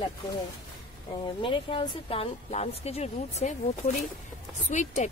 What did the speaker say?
लगते हैं। मेरे ख्याल से प्लांट्स के जो रूट्स है वो थोड़ी स्वीट टाइप।